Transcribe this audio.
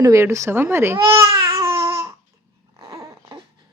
నువ్వు ఏడుస్తావా మరి?